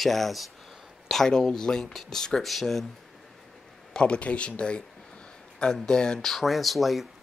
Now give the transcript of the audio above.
As title, link, description, publication date, and then translate.